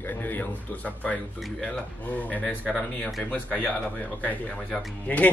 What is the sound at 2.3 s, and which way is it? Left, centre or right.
Speech, centre.